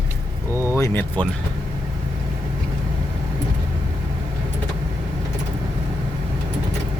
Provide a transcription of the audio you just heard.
โอ้ยเม็ดฝน